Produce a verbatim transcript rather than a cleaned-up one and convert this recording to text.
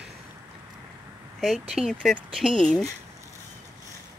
eighteen fifteen.